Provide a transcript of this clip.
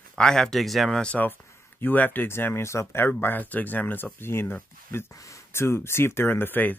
I have to examine myself. You have to examine yourself. Everybody has to examine themselves to see if they're in the faith.